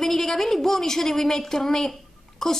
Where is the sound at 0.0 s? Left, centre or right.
Centre.